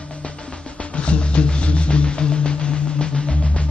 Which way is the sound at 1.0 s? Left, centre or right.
Left.